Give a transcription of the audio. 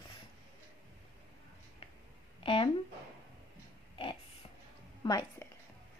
M S, myself.